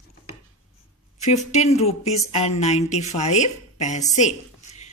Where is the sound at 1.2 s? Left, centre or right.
Centre.